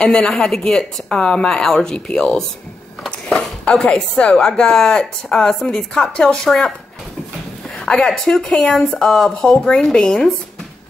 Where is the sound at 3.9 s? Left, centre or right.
Centre.